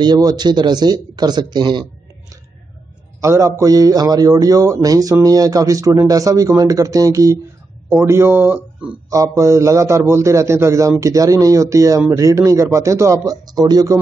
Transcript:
है वो अच्छी तरह से कर सकते हैं। अगर आपको ये हमारी ऑडियो नहीं सुननी है, काफ़ी स्टूडेंट ऐसा भी कमेंट करते हैं कि ऑडियो आप लगातार बोलते रहते हैं तो एग्ज़ाम की तैयारी नहीं होती है, हम रीड नहीं कर पाते हैं, तो आप ऑडियो को।